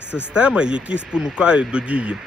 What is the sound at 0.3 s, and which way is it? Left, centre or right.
Speech, right.